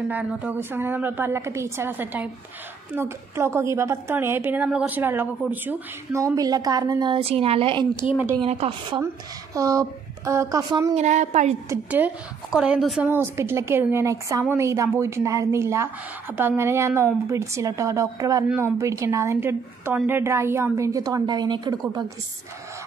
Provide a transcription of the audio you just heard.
ഉണ്ടായിരുന്നു കേട്ടോ ഗൈസ്. അങ്ങനെ നമ്മൾ പല്ലൊക്കെ തേച്ചെല്ലാം സെറ്റായി നോക്കി ക്ലോക്ക് നോക്കിയപ്പോൾ 10 മണിയായി. പിന്നെ നമ്മൾ കുറച്ച് വെള്ളമൊക്കെ കുടിച്ചു. നോമ്പില്ല. കാരണം എന്താണെന്ന് വെച്ച് കഴിഞ്ഞാൽ എനിക്ക് മറ്റേ ഇങ്ങനെ കഫം ഇങ്ങനെ പഴുത്തിട്ട് കുറേ ദിവസം ഹോസ്പിറ്റലൊക്കെ ആയിരുന്നു. ഞാൻ എക്സാമൊന്നും എഴുതാൻ പോയിട്ടുണ്ടായിരുന്നില്ല. അപ്പോൾ അങ്ങനെ ഞാൻ നോമ്പ് പിടിച്ചില്ല കേട്ടോ. ഡോക്ടർ പറഞ്ഞു നോമ്പ് പിടിക്കണ്ട, അതെനിക്ക് തൊണ്ട ഡ്രൈ ആകുമ്പോൾ എനിക്ക് തൊണ്ടവേദനയൊക്കെ എടുക്കും കേട്ടോ ഗൈസ്.